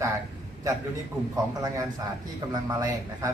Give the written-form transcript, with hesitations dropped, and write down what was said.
จากจัดอยู่ในกลุ่มของพลังงานสะอาดที่กำลังมาแรงนะครับ